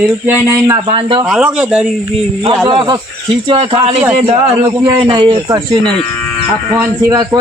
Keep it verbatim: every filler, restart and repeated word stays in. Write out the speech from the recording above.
રૂપિયા નહીં માં બાંધો. હાલો કે દરી વી વી હાલો. આ તો આખો ખીચો ખાલી છે, દસ રૂપિયા નહીં, કશું નહીં. આ ફોન સિવાય કોઈ.